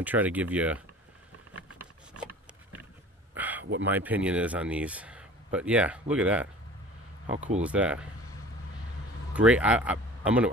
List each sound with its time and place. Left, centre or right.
0.0 s speech: centre
3.3 s a sound: centre
3.8 s speech: centre
7.3 s speech: right
7.6 s speech: centre
9.3 s speech: centre